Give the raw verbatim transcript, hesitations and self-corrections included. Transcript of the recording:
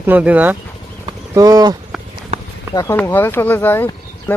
নদী না। তো এখন ঘরে চলে যাই।